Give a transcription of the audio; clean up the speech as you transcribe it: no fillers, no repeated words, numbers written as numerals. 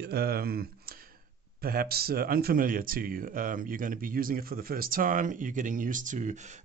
perhaps unfamiliar to you. You're going to be using it for the first time. You're getting used to